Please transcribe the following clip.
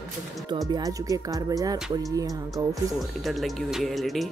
तो अभी आ चुके हैं कार बाजार और ये यहाँ का ऑफिस और इधर लगी हुई है एलईडी।